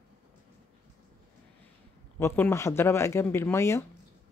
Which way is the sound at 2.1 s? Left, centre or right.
Centre.